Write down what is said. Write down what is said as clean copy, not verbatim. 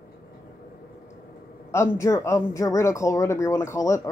Juridical, or whatever you want to call it.